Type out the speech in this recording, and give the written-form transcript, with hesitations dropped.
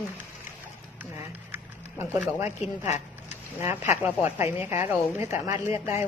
นะ บางคนบอกว่ากินผักนะผักเราปลอดภัยไหมคะ เราไม่สามารถเลือกได้